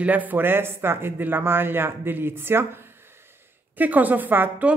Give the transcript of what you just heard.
Gilet Foresta e della maglia Delizia. Che cosa ho fatto?